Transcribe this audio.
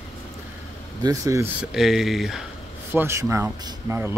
This is a flush mount, not a